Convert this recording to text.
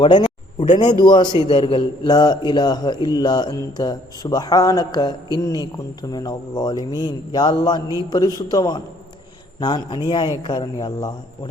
உடனே துவா செய்தார்கள். லா இலாஹ இல்லா அந்த சுபஹானக இன்னி குந்து மினல் ஸாலிமீன். யா அல்லாஹ், நீ பரிசுத்தவான், நான் அநியாயக்காரன் யா அல்லாஹ்.